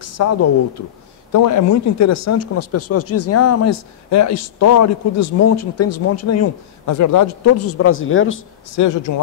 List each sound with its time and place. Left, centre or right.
0.0 s speech: left
8.8 s speech: left